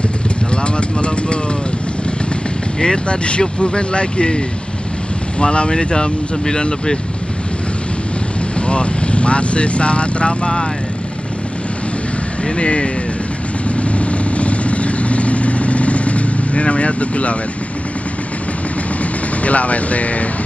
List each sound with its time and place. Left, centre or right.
0.7 s vehicle: left
2.8 s speech: left
5.4 s speech: left
8.5 s speech: left
12.5 s speech: left
13.7 s vehicle: left
19.4 s speech: left